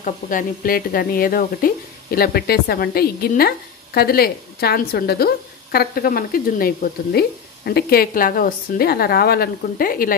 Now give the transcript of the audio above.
Cup కానీ plate కానీ ఏదో ఒకటి ఇలా పెట్టేసామంటే ఈ గిన్నె కదిలే ఛాన్స్ ఉండదు, కరెక్ట్గా మనకి జున్ను అయిపోతుంది, అంటే కేక్ లాగా వస్తుంది. అలా రావాలనుకుంటే ఇలా.